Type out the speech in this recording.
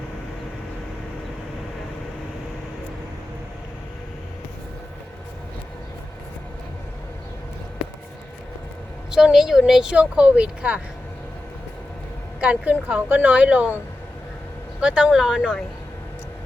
ช่วงนี้อยู่ในช่วงโควิดค่ะ การขึ้นของก็น้อยลง ก็ต้องรอหน่อย